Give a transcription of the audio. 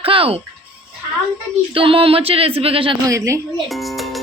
खाऊ. तू मोमोची रेसिपी कशात बघितली?